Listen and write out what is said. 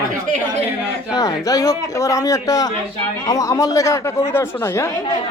হ্যাঁ, যাই হোক, এবার আমি একটা আমার লেখা একটা কবিতা শোনাই। হ্যাঁ।